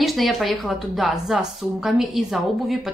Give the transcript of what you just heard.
Конечно, я поехала туда за сумками и за обувью.